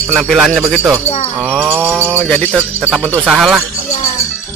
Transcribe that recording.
Penampilannya begitu? Iya. Oh, jadi tetap untuk usaha lah. Iya.